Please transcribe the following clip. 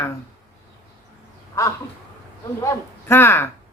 เอา ลุงเดือน ค่ะ